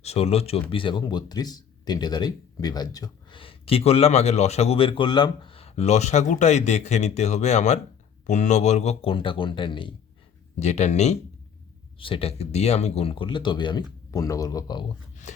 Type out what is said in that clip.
16, 24 এবং 32 তিনটে দ্বারাই বিভাজ্য। কি করলাম? আগে লসাগু বের করলাম। লসাগুটাই দেখে নিতে হবে আমার পূর্ণবর্গ কোনটা কোনটা নেই। যেটা নেই সেটাকে দিয়ে আমি গুণ করলে তবে আমি পূর্ণবর্গ পাবো।